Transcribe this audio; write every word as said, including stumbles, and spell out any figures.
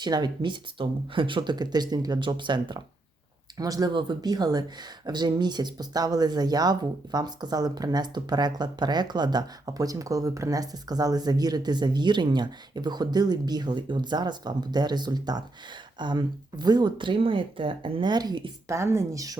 Чи навіть місяць тому. Що таке тиждень для джоб-центра? Можливо, ви бігали вже місяць, поставили заяву, і вам сказали принести переклад переклада, а потім, коли ви принесли, сказали завірити завірення, і ви ходили, бігали, і от зараз вам буде результат. Ви отримаєте енергію і впевненість, що